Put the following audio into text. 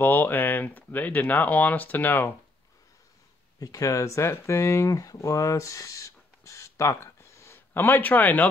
And they did not want us to know because that thing was stuck. I might try another.